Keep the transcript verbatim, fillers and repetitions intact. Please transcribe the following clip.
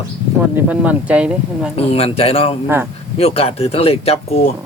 งวดนี้เพิ่นมั่นใจเด้เพิ่นว่า อืมมั่นใจเนาะ ค่ะ มีโอกาสถือทั้งเลขจับกู